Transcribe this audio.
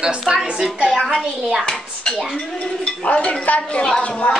Mansikka ja vanilja-atskia. Olisin kaikkea.